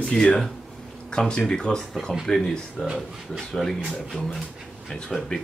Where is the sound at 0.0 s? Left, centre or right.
Centre.